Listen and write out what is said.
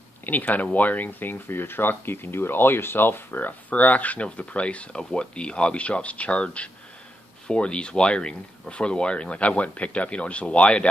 Any kind of wiring thing for your truck, you can do it all yourself for a fraction of the price of what the hobby shops charge for these wiring, or for the wiring. Like I went and picked up, you know, just a Y